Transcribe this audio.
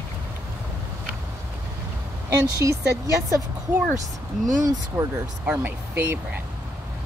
And she said, yes, of course, moon squirters are my favorite.